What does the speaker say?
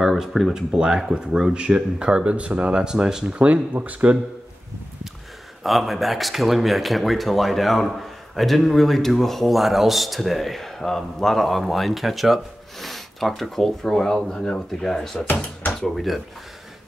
Car was pretty much black with road shit and carbon, so now that's nice and clean. Looks good. My back's killing me. I can't wait to lie down. I didn't really do a whole lot else today. A lot of online catch up. Talked to Colt for a while and hung out with the guys. That's what we did.